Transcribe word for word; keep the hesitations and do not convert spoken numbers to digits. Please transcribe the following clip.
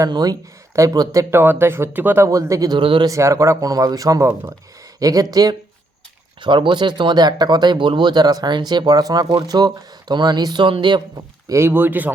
নই, তাই প্রত্যেকটা অধ্যায় সত্যি কথা বলতে কি ধরে ধরে শেয়ার করা কোনোভাবেই সম্ভব নয়। এক্ষেত্রে সর্বশেষ তোমাদের একটা কথাই বলবো, যারা সায়েন্সে পড়াশোনা করছো তোমরা নিঃসন্দেহে এই বইটি।